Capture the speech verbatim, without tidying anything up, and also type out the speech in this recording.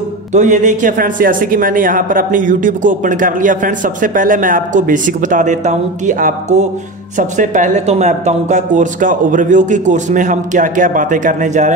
तो ये देखिए फ्रेंड्स, जैसे कि मैंने यहाँ पर अपने यूट्यूब को ओपन कर लिया। फ्रेंड्स सबसे पहले मैं आपको बेसिक बता देता हूँ कि आपको सबसे पहले तो मैं बताऊंगा कोर्स का ओवरव्यू की कोर्स में हम क्या क्या बातें करने जा रहे हैं।